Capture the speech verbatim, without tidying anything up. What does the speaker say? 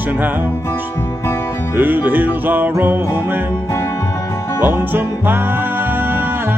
And hounds through the hills are roaming, lonesome pine.